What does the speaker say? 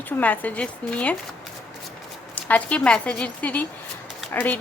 কিছু মেসেজেস নিয়ে। আজকে মেসেজেসেরই।